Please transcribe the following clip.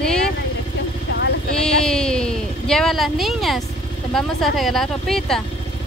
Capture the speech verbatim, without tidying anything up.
Sí. Y lleva a las niñas, les vamos a regalar ropita.